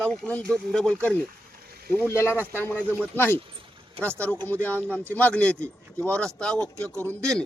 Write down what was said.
उकळून डबल करणे. हे उरलेला रस्ता आम्हाला जमत नाही. रस्ता रोकोमध्ये आमची मागणी आहे ती की बाबा रस्ता ओके करून देणे.